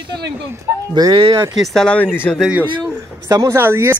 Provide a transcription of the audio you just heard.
Ve, aquí está la bendición de Dios. Estamos a 10.